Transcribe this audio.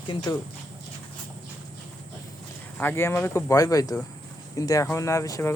কিন্তু আগে আমাকে খুব ভয় পাইতো, কিন্তু এখন আর সেভাবে।